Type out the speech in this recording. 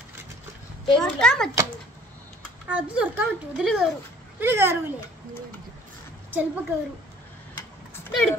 തുറക്കാൻ പറ്റുമോ? അത് തുറക്കാൻ പറ്റുമോ? ഇതില് കേറും. ഇതില് കേറൂലേ? ചെലപ്പോ കേറും.